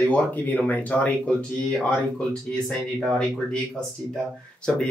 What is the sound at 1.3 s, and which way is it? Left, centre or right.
Speech, centre.